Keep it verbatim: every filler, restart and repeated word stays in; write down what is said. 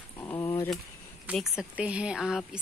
और देख सकते हैं आप।